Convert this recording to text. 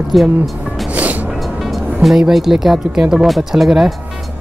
कि हम नई बाइक लेके आ चुके हैं तो बहुत अच्छा लग रहा है।